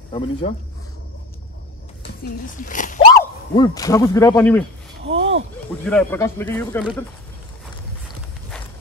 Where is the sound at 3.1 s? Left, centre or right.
Centre.